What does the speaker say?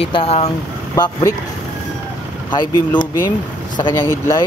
Kita ang back brake, high beam, low beam sa kanyang headlight.